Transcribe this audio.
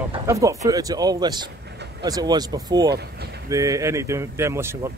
I've got footage of all this as it was before any demolition work.